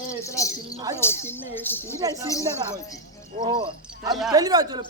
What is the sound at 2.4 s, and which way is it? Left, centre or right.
A man's voice, centre.